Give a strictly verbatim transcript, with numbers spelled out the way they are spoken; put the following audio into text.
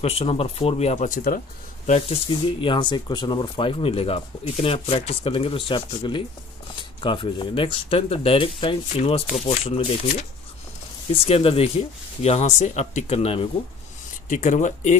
Question number four भी आप अच्छी तरह प्रैक्टिस कीजिए, यहाँ से question number five मिलेगा आपको। इतने आप प्रैक्टिस कर लेंगे तो इस चैप्टर के लिए काफ़ी हो जाएगा। Next tenth direct and inverse proportion में देखेंगे। इसके अंदर देखिए यहाँ से अब टिक करना है मेरे को, टिक करूंगा। एक।